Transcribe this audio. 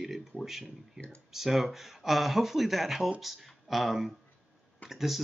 Portion here. So hopefully that helps. This